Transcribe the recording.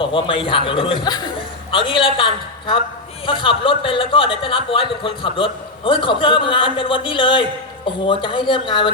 บอกว่าไม่อยากรู้ เอางี้แล้วกัน ครับ ถ้าขับรถเป็นแล้วก็เดี๋ยวจะรับไว้เป็นคนขับรถ เฮ้ยขอบคุณ เริ่มงานกันวันนี้เลย โอ้โห จะให้เริ่มงานวัน